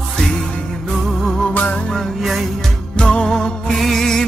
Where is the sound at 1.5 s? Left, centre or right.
Left.